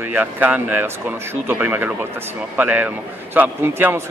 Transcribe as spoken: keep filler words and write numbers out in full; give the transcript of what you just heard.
A Cannes era sconosciuto prima che lo portassimo a Palermo. Insomma, puntiamo su